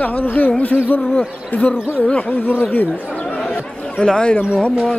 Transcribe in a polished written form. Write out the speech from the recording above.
غيره، مش يضر روحه ويضر غيره. العائلة مهمة.